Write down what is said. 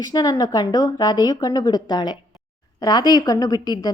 ಕೃಷ್ಣನನ್ನು ಕಂಡು ರಾಧೆಯು ಕಣ್ಣು ಬಿಡುತ್ತಾಳೆ. ರಾಧೆಯು ಕಣ್ಣು ಬಿಟ್ಟಿದ್ದನ್ನು.